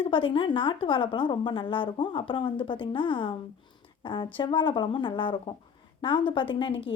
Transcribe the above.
இதுக்கு பார்த்திங்கன்னா நாட்டு வாழைப்பழம் ரொம்ப நல்லாயிருக்கும். அப்புறம் வந்து பார்த்திங்கன்னா செவ்வாழைப்பழமும் நல்லாயிருக்கும். நான் வந்து பார்த்திங்கன்னா இன்றைக்கி